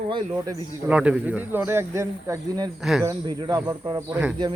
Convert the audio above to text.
ভাই লটে বিক্রি করা। লটে বিক্রি। যদি লটে একদিনের ধরেন ভিডিওটা আপলোড করার পরে যদি আমি।